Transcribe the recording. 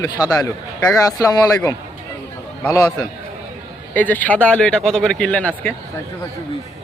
সাদা আলু। কাকা আসসালামু আলাইকুম, ভালো আছেন? এই যে সাদা আলু, এটা কত করে কিনলেন আজকে? 400, 420।